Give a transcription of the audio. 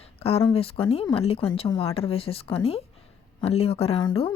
కారం వేసుకొని మళ్ళీ కొంచెం వాటర్ వేసేసుకొని మళ్ళీ ఒక రౌండ్.